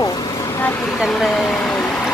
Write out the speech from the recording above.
น่ากินจังเลย